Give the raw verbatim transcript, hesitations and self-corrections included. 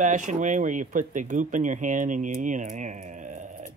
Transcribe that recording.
Fashioned way where you put the goop in your hand and you, you know, yeah.